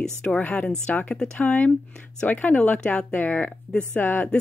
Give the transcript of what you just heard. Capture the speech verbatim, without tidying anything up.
Store had in stock at the time. So I kind of lucked out there. This, uh, this